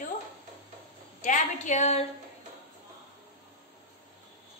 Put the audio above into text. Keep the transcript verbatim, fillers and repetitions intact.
To dab it here.